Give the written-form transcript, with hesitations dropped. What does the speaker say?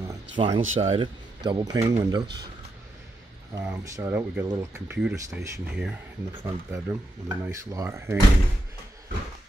It's vinyl sided, double pane windows. Start out, we got a little computer station here in the front bedroom with a nice hanging.